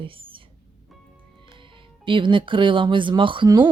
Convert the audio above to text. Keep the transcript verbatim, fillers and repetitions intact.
Півник крилами змахнув.